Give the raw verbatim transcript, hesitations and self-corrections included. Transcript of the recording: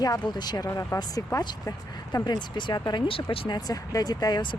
Я буду ще рада вас всіх бачити. Там, в принципі, свято раніше почнеться для дітей особливо.